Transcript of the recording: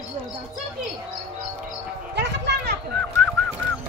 चल की. त्याला हात लाव ना.